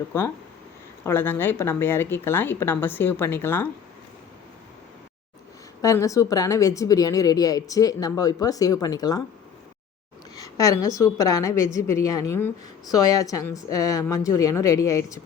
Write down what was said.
இருக்கும். அவ்வளோதாங்க. இப்போ நம்ம இறக்கிக்கலாம். இப்போ நம்ம சேவ் பண்ணிக்கலாம். பாருங்கள், சூப்பரான வெஜ் பிரியாணி ரெடி ஆயிடுச்சு. நம்ம இப்போ சேவ் பண்ணிக்கலாம். பாருங்கள், சூப்பரான வெஜ் பிரியாணியும் சோயா சங்க்ஸ் மஞ்சூரியனும் ரெடி ஆயிடுச்சு.